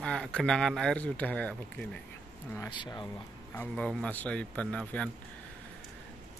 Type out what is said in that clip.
Genangan air sudah kayak begini. Masya Allah. Allahumma shayyiban nafian.